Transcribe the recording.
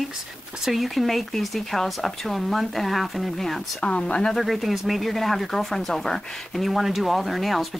So you can make these decals up to a month and a half in advance. Another great thing is maybe you're going to have your girlfriends over and you want to do all their nails, but